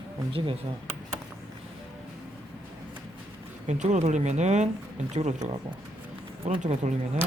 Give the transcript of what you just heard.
움직여서 왼쪽으로 돌리면은 왼쪽으로 들어가고 오른쪽으로 돌리면은.